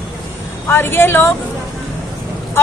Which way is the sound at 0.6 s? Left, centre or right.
Left.